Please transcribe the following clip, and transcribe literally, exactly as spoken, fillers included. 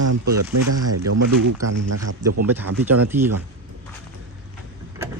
เปิดไม่ได้ เดี๋ยวมาดูกันนะครับ เดี๋ยวผมไปถามพี่เจ้าหน้าที่ก่อน